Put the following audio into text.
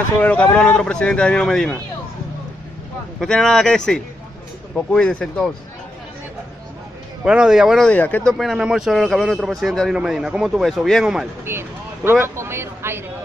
Sobre lo que habló nuestro presidente Danilo Medina. No tiene nada que decir. Pues cuídense entonces. Buenos días, buenos días. ¿Qué te opinas, mi amor, sobre lo que habló nuestro presidente Danilo Medina? ¿Cómo tú ves eso? ¿Bien o mal? Bien. ¿Tú lo ves? Vamos a comer aire.